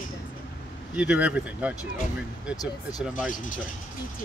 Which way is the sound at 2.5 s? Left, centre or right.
Centre.